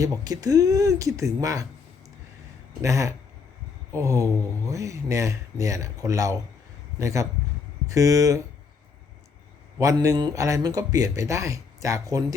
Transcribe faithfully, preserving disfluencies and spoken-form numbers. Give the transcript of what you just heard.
บอกคิดถึงคิดถึงมาก นะฮะ โอ้โห เนี่ยเนี่ยนะคนเรา นะครับ คือ วันหนึ่งอะไรมันก็เปลี่ยนไปได้จากคน